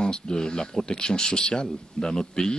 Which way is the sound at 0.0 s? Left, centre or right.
Centre.